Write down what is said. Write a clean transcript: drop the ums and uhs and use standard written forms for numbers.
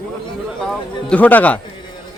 200 টাকা।